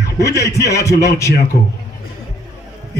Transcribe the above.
Hujaitia watu launch yako.